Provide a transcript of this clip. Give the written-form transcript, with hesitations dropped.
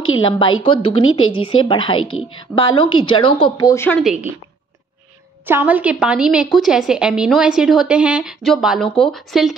की लंबाई को दुगनी तेजी से बढ़ाएगी, बालों की जड़ों को पोषण देगी। चावल के पानी में कुछ ऐसे एमिनो एसिड होते हैं जो बालों को सिल्की।